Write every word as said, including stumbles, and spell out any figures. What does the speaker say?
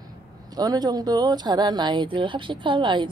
어느 정도 자란 아이들, 합식할 아이들.